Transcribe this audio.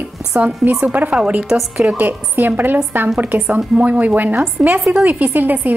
Son mis súper favoritos, creo que siempre lo están porque son muy muy buenos. Me ha sido difícil decidir.